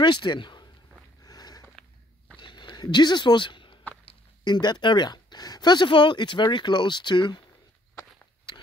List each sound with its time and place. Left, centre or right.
0.0 s speech: left
1.2 s sniff: left
2.4 s a sound: left
4.5 s speech: left